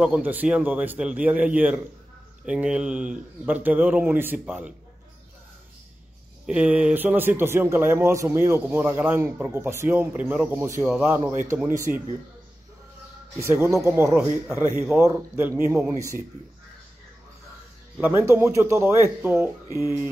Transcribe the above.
Aconteciendo desde el día de ayer en el vertedero municipal. Es una situación que la hemos asumido como una gran preocupación, primero como ciudadano de este municipio y segundo como regidor del mismo municipio. Lamento mucho todo esto y